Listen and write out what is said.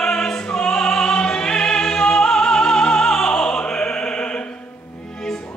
Migliore.